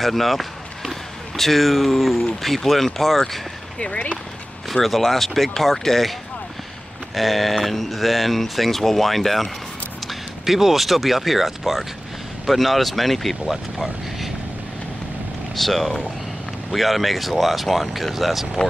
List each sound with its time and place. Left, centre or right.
0.0 s speech: centre
3.8 s speech: left
4.8 s speech: centre
7.2 s speech: centre
10.4 s speech: centre
15.5 s speech: centre